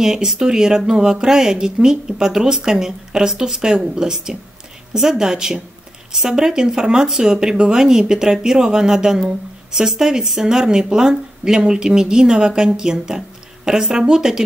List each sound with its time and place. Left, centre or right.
0.0 s speech: centre